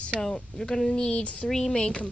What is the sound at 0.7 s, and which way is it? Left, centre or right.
Speech, left.